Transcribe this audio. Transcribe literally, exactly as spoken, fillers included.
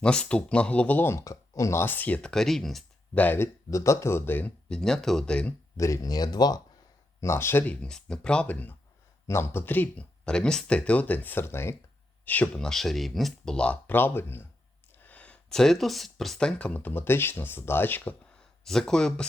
Наступна головоломка. У нас є така рівність. дев'ять додати один, відняти один дорівнює два. Наша рівність неправильна. Нам потрібно перемістити один сірник, щоб наша рівність була правильною. Це є досить простенька математична задачка, з якою без